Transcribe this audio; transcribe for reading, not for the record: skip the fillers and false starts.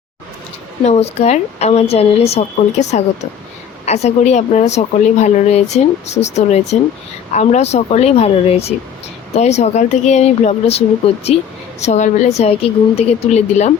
নমস্কার, আমার চ্যানেলে সকলকে স্বাগত। আশা করি আপনারা সকলেই ভালো রয়েছেন, সুস্থ রয়েছেন। আমরাও সকলেই ভালো রয়েছি। তাই সকাল থেকেই আমি ব্লগটা শুরু করছি। সকালবেলায় সবাইকে ঘুম থেকে তুলে দিলাম।